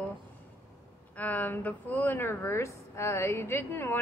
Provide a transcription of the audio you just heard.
The Fool in reverse, you didn't want